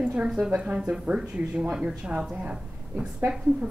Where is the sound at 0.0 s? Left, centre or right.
Centre.